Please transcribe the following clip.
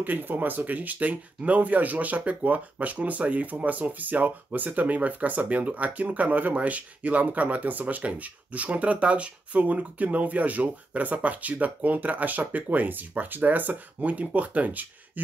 Que a informação que a gente tem, não viajou a Chapecó, mas quando sair a informação oficial, você também vai ficar sabendo aqui no canal AV Mais e lá no canal Atenção Vascaínos. Dos contratados, foi o único que não viajou para essa partida contra a Chapecoense. Partida essa muito importante. E